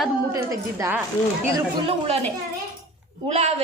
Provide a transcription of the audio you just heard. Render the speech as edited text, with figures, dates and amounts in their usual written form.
ಅದು ಮೂಟೆ ತೆಗ್ದಿದ್ದ, ಇದ್ರ ಫುಲ್ಲು ಹುಳನೇ ಹುಳ.